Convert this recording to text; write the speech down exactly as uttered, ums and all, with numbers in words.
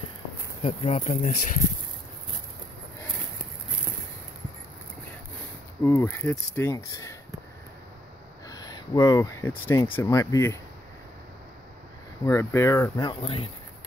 Without dropping this. Ooh, it stinks. Whoa, it stinks. It might be where a bear or mountain lion.